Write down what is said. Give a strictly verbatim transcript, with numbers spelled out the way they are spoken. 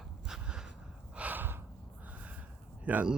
양.